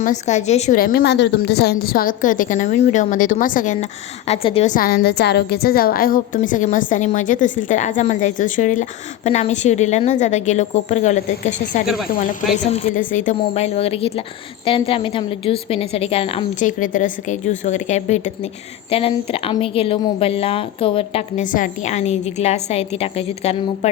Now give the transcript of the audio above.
नमस्कार, जय शिवराय. मी माधुरी तुमचं सगळ्यांचं स्वागत करते एका नवीन व्हिडिओमध्ये. तुम्हा सगळ्यांना आजचा दिवस आनंदाचा, आरोग्याचा जावं. I hope तुम्ही सगळे मस्त आणि मजेत असेल. तर आज आम्हाला जायचं शिर्डीला, पण आम्ही शिर्डीला न जाता गेलो कोपरगावला. तर कशासाठी तुम्हाला पुढे समजेल. असं इथं मोबाईल वगैरे घेतला. त्यानंतर आम्ही थांबलो ज्यूस पिण्यासाठी, कारण आमच्या इकडे तर असं काही ज्यूस वगैरे काही भेटत नाही. त्यानंतर आम्ही गेलो मोबाईलला कवर टाकण्यासाठी आणि जी ग्लास आहे ती टाकायची होती, कारण मग.